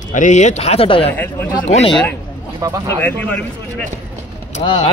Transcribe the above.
अरे ये हाथ हटा यार, कौन है ये?